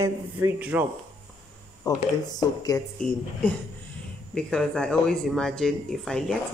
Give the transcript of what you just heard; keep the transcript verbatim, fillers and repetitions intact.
Every drop of this soap gets in because I always imagine if I let